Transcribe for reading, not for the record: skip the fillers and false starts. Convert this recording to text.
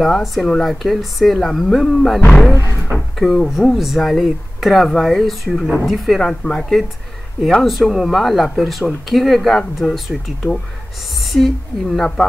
Selon laquelle c'est la même manière que vous allez travailler sur les différentes maquettes. Et en ce moment, la personne qui regarde ce tuto, si il n'a pas